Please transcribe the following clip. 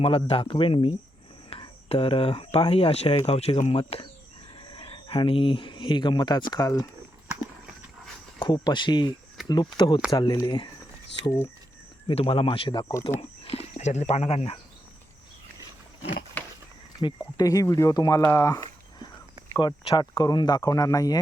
तुम्हाला दाखवेन मी. तर पहा, ही अशी आहे गावची गंमत आणि ही गंमत आजकाल खूप अशी लुप्त होत चाललेली आहे. सो मी तुम्हाला मासे दाखवतो. ह्याच्यातले पानं काढ ना. मी कुठेही व्हिडिओ तुम्हाला कट छाट करून दाखवणार नाही आहे.